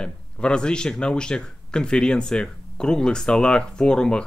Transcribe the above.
В различных научных конференциях, круглых столах, форумах.